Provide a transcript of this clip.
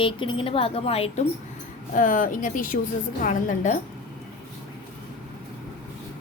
അവേക്കണിങ്ങിന്റെ ഭാഗമായിട്ടും ഇങ്ങനത്തെ ഇഷ്യൂസസ് കാണുന്നുണ്ട്.